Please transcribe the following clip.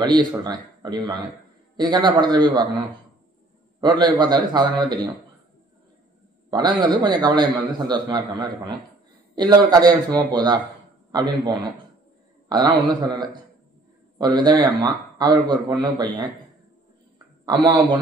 வழியை சொல்கிறேன் அப்படிம்பாங்க. இதுக்காண்டா படத்தில் போய் பார்க்கணும்? ரோட்டில் போய் பார்த்தாலே சாதாரணமாக தெரியும். படங்கிறது கொஞ்சம் கவலை வந்து சந்தோஷமாக இருக்க மாதிரி இருக்கணும். இல்லை ஒரு கதையை சும்மா போதா அப்படின்னு போகணும். அதெல்லாம் ஒன்றும் சொல்லலை. ஒரு விதவை அம்மா, அவருக்கு ஒரு பொண்ணு பையன், அம்மாவும் பொண்ணு.